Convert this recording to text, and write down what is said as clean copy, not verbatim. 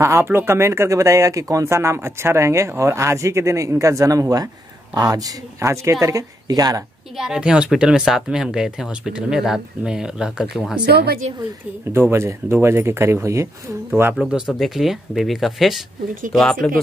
आप लोग कमेंट करके बताइएगा कि कौन सा नाम अच्छा रहेंगे। और आज ही के दिन इनका जन्म हुआ है। आज के तारीख है 11। गए थे हॉस्पिटल में, साथ में हम गए थे हॉस्पिटल में, रात में रह करके वहाँ से 2 बजे हुई थी, 2 बजे के करीब हुई है। तो आप लोग दोस्तों देख लिए बेबी का फेस। तो आप लोग।